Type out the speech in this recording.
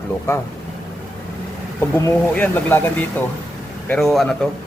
Loka. Pag gumuho yan, laglagan dito. Pero ano to?